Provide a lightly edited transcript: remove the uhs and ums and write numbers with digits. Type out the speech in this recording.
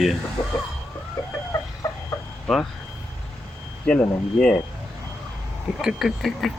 Bak. Gel anam gel. Kık kık kık kık.